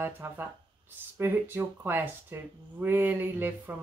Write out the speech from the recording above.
To have that spiritual quest to really live from